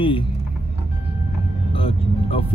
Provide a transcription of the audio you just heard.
Me a